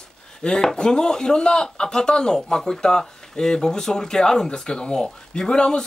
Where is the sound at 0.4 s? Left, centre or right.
Centre.